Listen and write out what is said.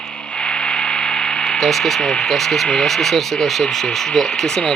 Gaz kesme abi, gaz kesme. Gaz kesersek aşağı düşeriz. Şurada kesin.